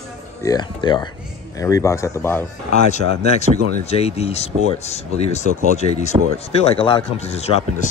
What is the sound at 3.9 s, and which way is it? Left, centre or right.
Speech, left.